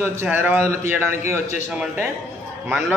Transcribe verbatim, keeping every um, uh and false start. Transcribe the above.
వచ్చి హైదరాబాద్లో తీయడానికి వచ్చేసినామంటే మనలో.